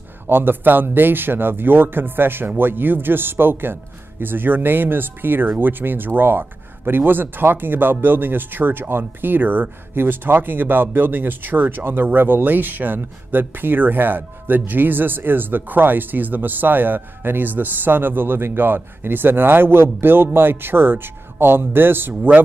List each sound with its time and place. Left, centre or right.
0.3 s speech: right